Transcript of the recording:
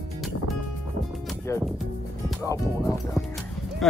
Yeah, I'll pull it out down here.